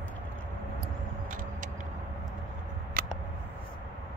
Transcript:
(no speech)